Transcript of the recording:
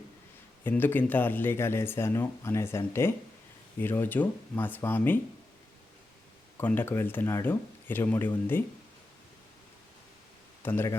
ఎందుకు ఇంత అర్లీగా లేసాను అనేసి అంటే, ఈరోజు మా స్వామి కొండకు వెళ్తున్నాడు, ఇరుముడి ఉంది. తొందరగా.